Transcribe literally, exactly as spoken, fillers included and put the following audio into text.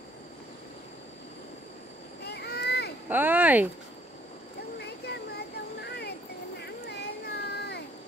Mẹ ơi. Ơi. Lúc nãy trời mưa trong nó là từ nắng lên rồi.